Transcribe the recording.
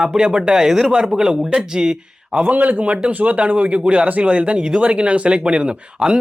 அப்படியாப்பட்ட எதிர்பார்ப்புகளை உடைச்சி அவங்களுக்கு மட்டும் சுகத்தை அனுபவிக்கக்கூடிய அரசியல்வாதிகள் தான் இதுவரைக்கும் நாங்கள் செலக்ட் பண்ணியிருந்தோம். அந்த